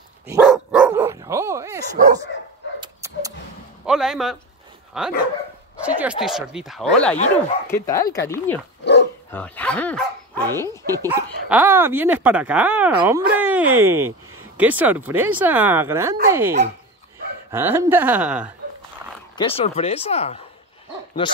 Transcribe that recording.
Claro, eso es. Hola, Emma. Anda. Sí, yo estoy sordita. Hola, Iru. ¿Qué tal, cariño? Hola. ¿Eh? Ah, vienes para acá, hombre. ¡Qué sorpresa, grande! ¡Anda! ¡Qué sorpresa! No.